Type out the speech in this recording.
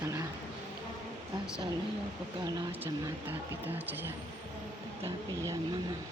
Ācariyūpakārā ca mātā pitā ca ñātakā piyā mamaṃ.